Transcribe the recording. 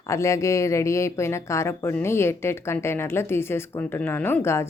అలాగే రెడీ అయిపోయిన కారపొడిని air tight కంటైనర్లో తీసేసుకుంటున్నాను. గాజు.